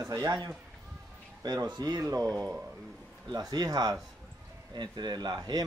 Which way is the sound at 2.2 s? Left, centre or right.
Centre.